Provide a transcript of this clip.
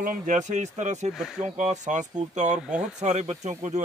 जैसे इस तरह से बच्चों का सांस फूलता है और बहुत सारे बच्चों को जो।